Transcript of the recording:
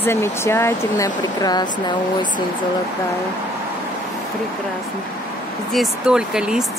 Замечательная, прекрасная осень золотая. Прекрасно. Здесь столько листьев.